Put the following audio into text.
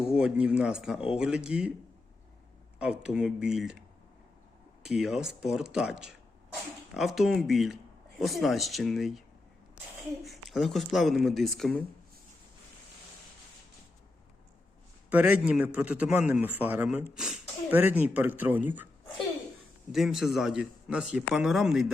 Сьогодні в нас на огляді автомобіль Kia Sportage. Автомобіль оснащений легкосплавними дисками, передніми протитуманними фарами, передній парктронік. Дивимося ззаді. У нас є панорамний